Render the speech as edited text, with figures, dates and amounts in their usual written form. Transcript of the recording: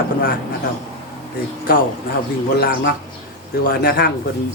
เพิ่นว่านะครับเลขเก้านะครับ วิ่งบนรางเนาะถือว่าแนวทางเพิ่น